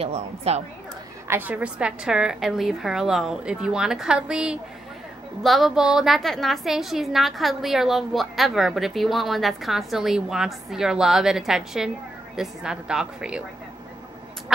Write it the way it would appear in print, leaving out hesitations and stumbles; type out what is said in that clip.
Alone. So I should respect her and leave her alone. If you want a cuddly, lovable, not saying she's not cuddly or lovable ever, but if you want one that's constantly wants your love and attention, this is not the dog for you.